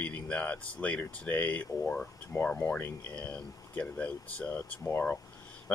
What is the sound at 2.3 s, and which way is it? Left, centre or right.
Speech, left.